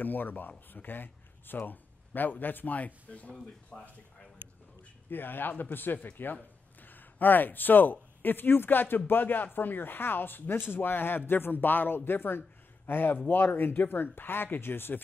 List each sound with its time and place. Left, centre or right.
0.0 s speech: left
5.1 s speech: left